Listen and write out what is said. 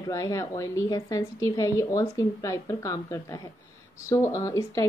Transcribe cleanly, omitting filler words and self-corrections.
Dry है, oily है, sensitive है, ये all skin type पर काम करता है। सो इस टाइप।